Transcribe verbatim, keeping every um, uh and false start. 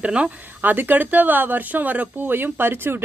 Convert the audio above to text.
விட்டுறணும். அதுக்கடுத்த வருஷம் வர்ற பூவையும் பறிச்சு விட்டு.